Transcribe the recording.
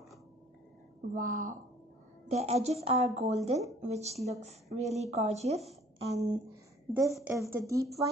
Wow, the edges are golden, which looks really gorgeous, and this is the deep one.